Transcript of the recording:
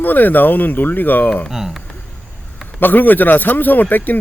신문에 나오는 논리가 막 그런 거 있잖아. 삼성을 뺏긴.